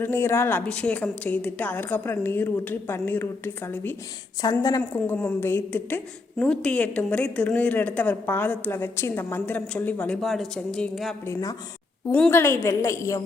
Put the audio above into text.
திருநீரால் அபிஷேகம் செய்துட்டு அதற்கப்புறம் நீர் ஊற்றி பன்னீர் ஊற்றி கழுவி சந்தனம் குங்குமம் வைத்துட்டு 108 முறை திருநீர் எடுத்து அவர் பாதத்தில் வச்சு இந்த மந்திரம் சொல்லி வழிபாடு செஞ்சீங்க அப்படின்னா உங்களை வெல்ல.